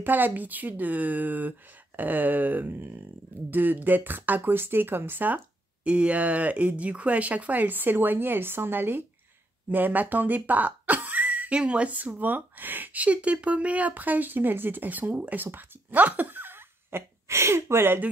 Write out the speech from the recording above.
Pas l'habitude d'être accostée comme ça. Et du coup, à chaque fois, elle s'éloignait, elle s'en allait, mais elle m'attendait pas. Et moi, souvent, j'étais paumée après. Je dis, mais elles sont où? Elles sont parties. Voilà, donc.